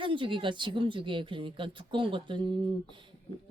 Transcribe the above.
한 주기가 지금 주기에 그러니까 두꺼운 것도.